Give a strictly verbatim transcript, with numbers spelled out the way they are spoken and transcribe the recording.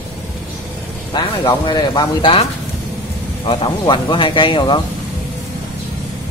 Tán nó rộng đây là ba mươi tám. Rồi tổng hoành của hai cây rồi con.